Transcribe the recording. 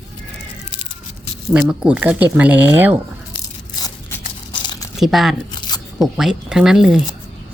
ใบมะกรูดก็เก็บมาแล้ว ที่บ้านปลูกไว้ทั้งนั้นเลย